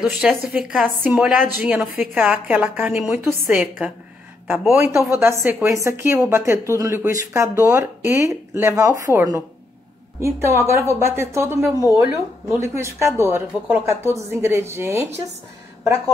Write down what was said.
Do chester ficar assim molhadinha, não ficar aquela carne muito seca, tá bom? Então, vou dar sequência aqui, vou bater tudo no liquidificador e levar ao forno. Então, agora eu vou bater todo o meu molho no liquidificador. Vou colocar todos os ingredientes para